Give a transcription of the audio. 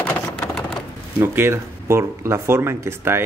No queda por la forma en que está.